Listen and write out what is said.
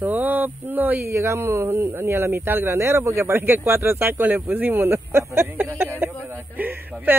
No llegamos ni a la mitad del granero porque parece que 4 sacos le pusimos, ¿no? Ah, pero bien, gracias a Dios, ¿verdad?